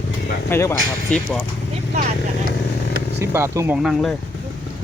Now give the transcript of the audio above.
ไม่จักบาทครับ10บ่ 10 บาทจ้ะ 10 บาททุกหมองนั่งเลย